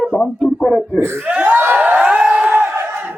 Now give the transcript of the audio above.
ভাঙচুর করেছে।